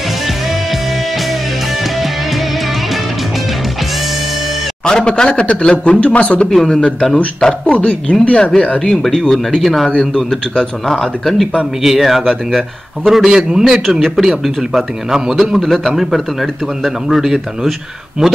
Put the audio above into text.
ஆரம்ப காலகட்டத்தில் கொஞ்சமா சொதப்பி வந்திருந்த தனுஷ் தற்போது இந்தியாவே அறியும்படி ஒரு நடிகனாக இருந்து வந்துட்டு இருக்காரு சொன்னா அது கண்டிப்பா மிகையே ஆகாதுங்க. அவருடைய முன்னேற்றம் எப்படி அப்படின்னு சொல்லி பாத்தீங்கன்னா, முதல் முதல்ல தமிழ் படத்தில் நடித்து வந்த நம்மளுடைய தனுஷ்.